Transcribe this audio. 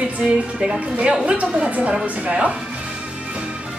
기대가 큰데요. 오른쪽도 같이 바라보실까요?